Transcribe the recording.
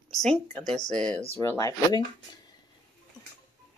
Sink. This is Real Life Living.